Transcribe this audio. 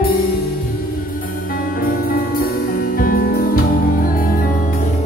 (no speech)